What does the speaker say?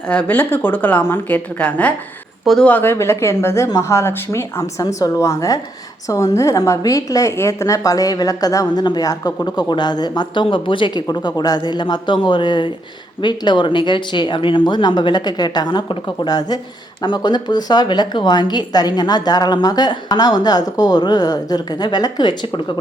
விளக்கு கொடுக்கலாமான்னு கேட்டிருக்காங்க. பொதுவாக விளக்கு என்பது மகாலட்சுமி அம்சம்னு சொல்லுவாங்க. ஸோ வந்து நம்ம வீட்டில் ஏற்றின பழைய விளக்கை தான் வந்து நம்ம யாருக்கும் கொடுக்கக்கூடாது, மற்றவங்க பூஜைக்கு கொடுக்கக்கூடாது. இல்லை மற்றவங்க ஒரு வீட்டில் ஒரு நிகழ்ச்சி அப்படின்னும் போது நம்ம விளக்கு கேட்டாங்கன்னா கொடுக்கக்கூடாது. நமக்கு வந்து புதுசாக விளக்கு வாங்கி தரீங்கன்னா தாராளமாக. ஆனால் வந்து அதுக்கும் ஒரு இது இருக்குங்க, விளக்கு வச்சு கொடுக்க.